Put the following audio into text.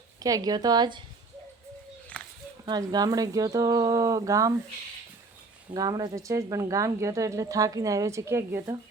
ક્યાં ગયો તો આજ? આજ ગામડે ગયો તો. ગામડે તો છે જ, પણ ગામ ગયો તો એટલે થાકીને આવ્યો છે. ક્યાં ગયો તો?